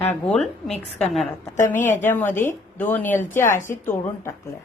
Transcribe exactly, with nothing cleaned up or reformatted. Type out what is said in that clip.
हा गोल मिक्स करणार आता. तर मी याच्यामध्ये दोन एलची अशी तोडून टाकल्या.